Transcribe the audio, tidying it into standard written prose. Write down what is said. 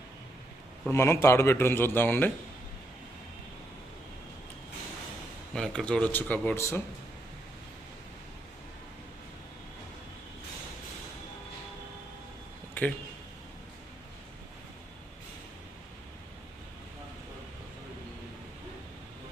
ఇప్పుడు మనం third bedroom చూద్దామండి. మనం ఇక్కడ చూడొచ్చు కబోర్డ్స్. ఓకే.